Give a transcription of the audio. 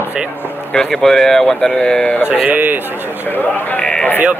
Sí. ¿Crees que podré aguantar la presión? Sí, seguro. Confío.